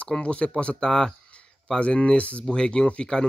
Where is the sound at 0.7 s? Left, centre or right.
Centre.